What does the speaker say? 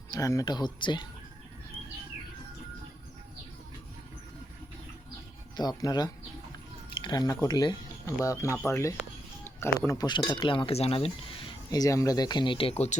রান্নাটা হচ্ছে। তো আপনারা রান্না করলে বা না পারলে কারো কোনো প্রশ্ন থাকলে আমাকে জানাবেন। এই যে আমরা দেখেন এটা কচু।